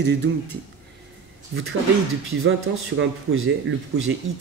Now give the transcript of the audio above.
De Dompté. Vous travaillez depuis 20 ans sur un projet, le projet.